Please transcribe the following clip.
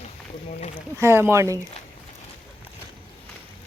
হ্যাঁ, মর্নিং।